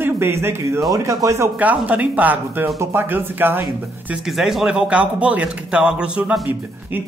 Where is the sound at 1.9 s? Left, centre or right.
Centre.